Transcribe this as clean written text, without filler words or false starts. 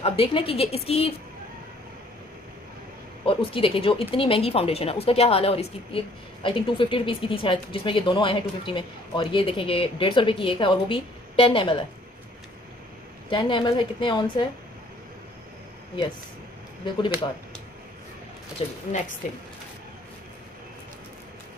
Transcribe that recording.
अब देख लें कि ये इसकी और उसकी देखें जो इतनी महंगी फाउंडेशन है उसका क्या हाल है, और इसकी ये I think 250 rupees की थी शायद, जिसमें ये दोनों आए हैं 250 में। और ये देखें ये 150 रुपये की एक है और वो भी 10 ml है, 10 ml है, कितने ऑन्स है? यस, बिल्कुल ही बेकार। अच्छा जी, नेक्स्ट थिंग।